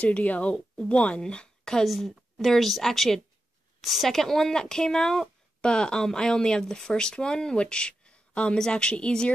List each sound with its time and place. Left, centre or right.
0.0 s speech: left
1.9 s a woman's voice: centre